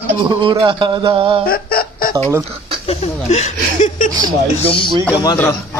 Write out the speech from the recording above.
கூறாதா. அவ்வளவுதான். மைகம் குய்கம்.